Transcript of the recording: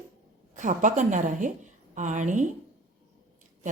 खापा करणार आहे आणि.